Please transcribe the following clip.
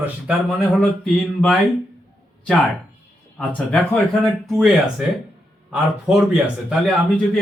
রাশি, তার মানে হলো 3/4। আচ্ছা দেখো, এখানে 2a আছে আর 4b আছে, তাহলে আমি যদি